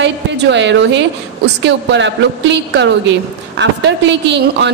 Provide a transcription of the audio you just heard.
Side पे जो arrow है उसके ऊपर आप लोग क्लिक करोगे। After clicking on